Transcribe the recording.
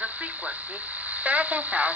The frequency 13,000.